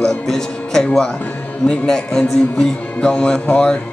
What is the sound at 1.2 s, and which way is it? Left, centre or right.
Music, left.